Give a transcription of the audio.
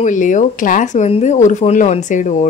இல்லையோ, கிளாஸ் வந்து ஒரு ஃபோனில் ஒன் சைடு ஓடும்.